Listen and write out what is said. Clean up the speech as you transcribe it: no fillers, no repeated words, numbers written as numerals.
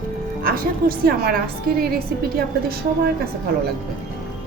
আশা করছি আমার আজকের এই রেসিপিটি আপনাদের সবার কাছে ভালো লাগবে।